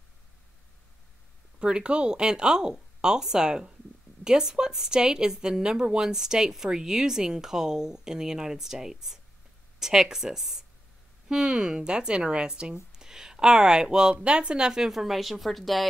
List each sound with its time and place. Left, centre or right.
1.6 s speech: right
14.7 s a woman's voice: centre